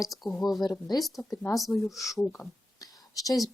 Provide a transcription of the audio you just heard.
Виробництва під назвою Шуга. Щось.